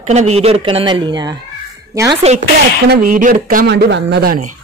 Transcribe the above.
ഇറക്കണ video എടുക്കണം എന്നല്ലേ ഞാൻ സൈക്കിൾ ഇറക്കണ വീഡിയോ എടുക്കാൻ വേണ്ടി വന്നതാണ്.